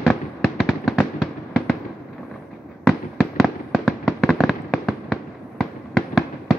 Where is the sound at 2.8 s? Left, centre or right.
Centre.